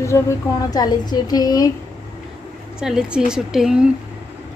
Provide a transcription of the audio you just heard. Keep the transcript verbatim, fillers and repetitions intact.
ବି କ'ଣ ଚାଲିଛି ଏଠି? ଚାଲିଛି ସୁଟିଂ।